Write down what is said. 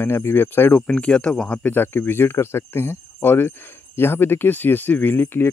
मैंने अभी website open किया था, वहाँ पे जाके विजिट कर सकते हैं। और यहाँ पे देखिए CSC Willie के लिए।